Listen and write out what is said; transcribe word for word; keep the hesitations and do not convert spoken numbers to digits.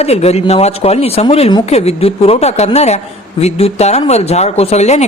गरीब नवाज कॉलनी समोरील मुख्य विद्युत पुरवठा करणाऱ्या विद्युत तारांवर झाड कोसळल्याने.